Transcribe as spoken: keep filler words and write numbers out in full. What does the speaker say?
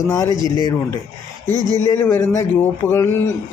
പതിനാല് ജില്ലയിലുമുണ്ട്. ഈ ജില്ലയിൽ വരുന്ന ഗ്രൂപ്പുകളിൽ.